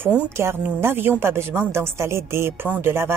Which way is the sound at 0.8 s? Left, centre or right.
Right.